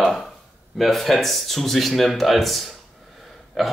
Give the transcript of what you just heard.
mehr Fats zu sich nimmt als